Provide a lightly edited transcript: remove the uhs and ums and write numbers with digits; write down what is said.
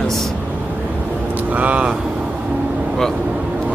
Ah, well,